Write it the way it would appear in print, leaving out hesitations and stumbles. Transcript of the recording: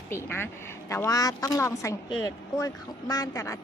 ตินะ แต่ว่าต้องลองสังเกตกล้วยของบ้านแต่ละ